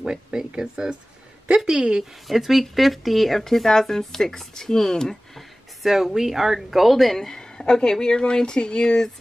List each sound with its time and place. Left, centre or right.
0.0 s speech: centre
2.2 s speech: centre
5.8 s speech: centre
7.2 s speech: centre